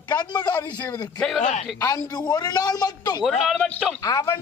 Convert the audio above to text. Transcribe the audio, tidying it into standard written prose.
கர்மகாரி செய்வதற்கு அன்று ஒரு நாள் மட்டும், ஒரு நாள் மட்டும் அவன்.